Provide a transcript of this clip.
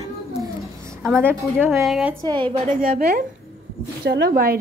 আমাদের পুজো হয়ে গেছে, এবারে যাবে চলো বাইরে।